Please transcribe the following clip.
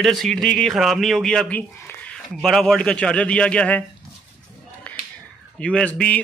Seat दी गई, ख़राब नहीं होगी आपकी। 12 वोल्ट का चार्जर दिया गया है, USB।